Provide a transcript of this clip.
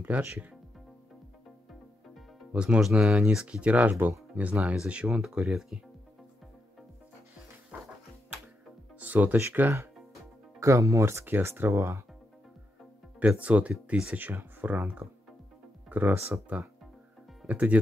Экземплярчик. Возможно, низкий тираж был. Не знаю, из-за чего он такой редкий. Соточка. Коморские острова. 500 и 1000 франков. Красота. Это где-то